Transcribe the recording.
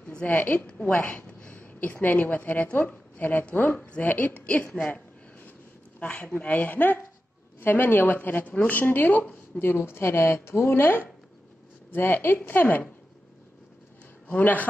زائد 1. 32 30 زائد 2. لاحظ معايا هنا 38 واش نديرو؟ نديرو 30 زائد 8. هنا.